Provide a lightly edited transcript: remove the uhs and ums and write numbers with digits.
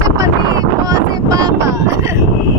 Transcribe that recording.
पति, प से पापा।